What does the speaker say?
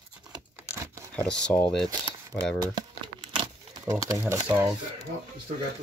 How to solve it, whatever. Little thing how to solve.